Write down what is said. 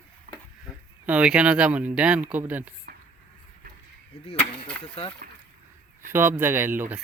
ওইখানে যেমন দেন, খুব দেন। এদিকে ভাঙতেছে স্যার। সব জায়গায় লোক আছে।